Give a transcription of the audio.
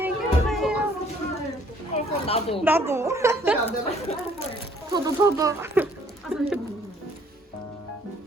나도. 나도. 저도.